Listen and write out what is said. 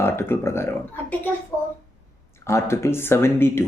Article പ്രകാരമാണ്? Article 4. Article 72.